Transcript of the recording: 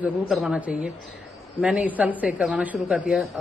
ज़रूर करवाना चाहिए। मैंने इस साल से करवाना शुरू कर दिया।